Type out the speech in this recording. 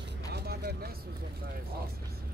Ամաներն ես ուզում նայես, ասես։